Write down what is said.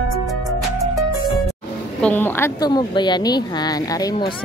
Kung moadto mo Bayanihan, ari mo sa